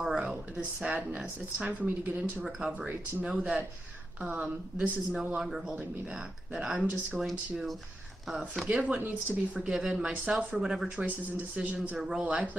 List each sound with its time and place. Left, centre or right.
0.0 s a sound: centre
0.8 s speech: centre
2.4 s speech: centre
8.6 s speech: centre
11.0 s speech: centre